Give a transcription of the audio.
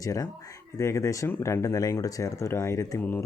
തരാം. ഇത് ഏകദേശം രണ്ട് നിലയും കൂടെ ചേർത്ത് ഒരു 1300.